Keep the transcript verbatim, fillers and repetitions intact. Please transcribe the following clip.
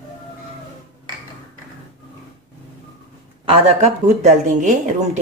आधा कप दूध डाल देंगे रूम।